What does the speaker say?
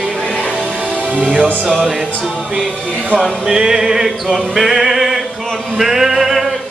Mio sole tu picchi con me, con me, con me.